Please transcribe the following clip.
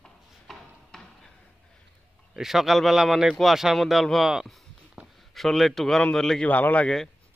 সকালবেলা মানে কুয়াশার মধ্যে অল্প শরীরে একটু গরম ধরলে কি ভালো লাগে।